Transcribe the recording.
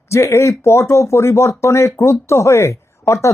যে এই পট পরিবর্তনে ক্রুদ্ধ হয়ে, অর্থাৎ।